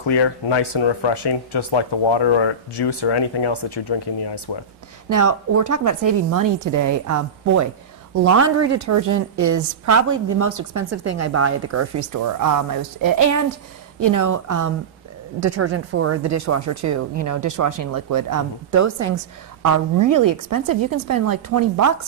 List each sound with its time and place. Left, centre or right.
0.0 s speech: left
5.1 s speech: right
15.4 s speech: right